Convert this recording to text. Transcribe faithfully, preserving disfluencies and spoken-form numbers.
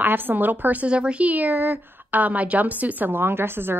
I have some little purses over here. Uh, my jumpsuits and long dresses are